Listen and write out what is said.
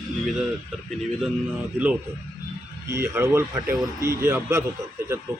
तर्फे निवेदन दिलं होतं की हळवल फाट्यावरती जे अपघात होतात त्याच्यात लोक.